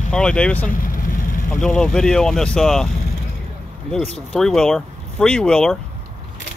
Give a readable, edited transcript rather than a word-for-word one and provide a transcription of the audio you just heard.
Harley Davidson. I'm doing a little video on this new three-wheeler, Freewheeler.